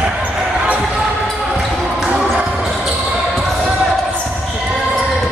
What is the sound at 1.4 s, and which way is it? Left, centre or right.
Basketball bounce, centre.